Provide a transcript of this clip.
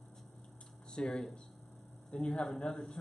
Serious. Then you have another term.